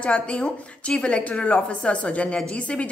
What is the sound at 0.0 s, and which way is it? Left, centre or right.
A woman's voice, left.